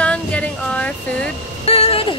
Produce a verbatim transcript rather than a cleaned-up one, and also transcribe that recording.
Done getting our food. Food.